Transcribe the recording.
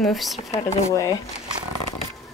Move stuff out of the way.